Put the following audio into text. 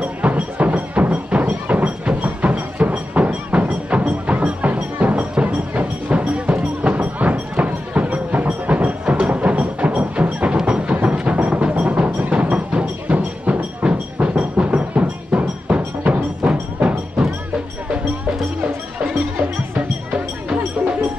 (no speech)